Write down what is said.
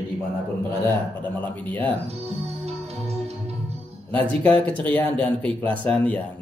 Dimanapun berada pada malam ini ya. Nah, jika keceriaan dan keikhlasan yang